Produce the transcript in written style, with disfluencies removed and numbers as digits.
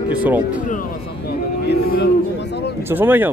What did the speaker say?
So'raldi. Necha so'm ekan?